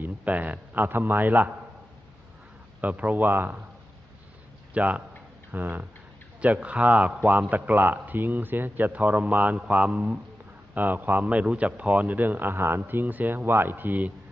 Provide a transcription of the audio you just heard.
ลแปดเอาทำไมล่ะ เพราะว่า จะฆ่าความตะกละทิ้งเสียจะทรมานความไม่รู้จักพอในเรื่องอาหารทิ้งเสียว่าอีกที